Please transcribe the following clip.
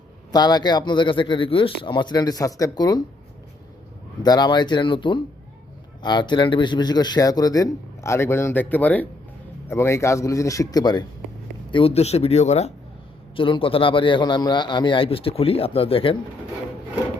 তার আগে আপনাদের কাছে একটা রিকোয়েস্ট, আমার চ্যানেলটি সাবস্ক্রাইব করুন যারা আমার এই চ্যানেল নতুন, আর চ্যানেলটি বেশি বেশি করে শেয়ার করে দিন, আরেকবার যেন দেখতে পারে এবং এই কাজগুলি যেন শিখতে পারে, এই উদ্দেশ্যে ভিডিও করা। চলুন কথা না বাড়িয়ে এখন আমি আইপিএসটি খুলি, আপনারা দেখেন।